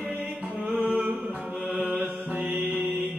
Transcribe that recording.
不思。